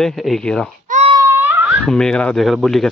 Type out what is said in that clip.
एक ये रहा। मेघना को देख रहा बोली।